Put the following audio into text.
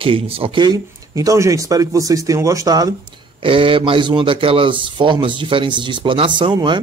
Keynes, ok? Então, gente, espero que vocês tenham gostado. É mais uma daquelas formas diferentes de explanação, não é?